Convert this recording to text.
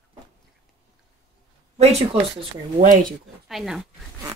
Way too close to the screen. Way too close. I know.